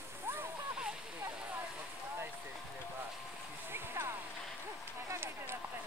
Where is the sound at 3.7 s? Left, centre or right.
Right.